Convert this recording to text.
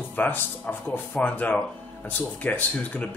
Vast, I've got to find out and sort of guess who's going to